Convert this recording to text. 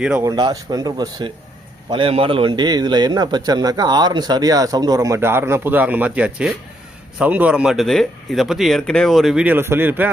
Hero Honda Splendor bus பழைய model வண்டி. இதில் என்ன பிரச்சனைனாக்கா ஹார்ன் சரியாக சவுண்டு வர மாட்டுது. ஹார்னா புது ஹார்ன் மாற்றியாச்சு, சவுண்டு வர மாட்டுது. இதை பற்றி ஏற்கனவே ஒரு வீடியோவில் சொல்லியிருப்பேன்.